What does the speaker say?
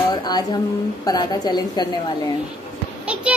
और आज हम पराठा चैलेंज करने वाले हैं।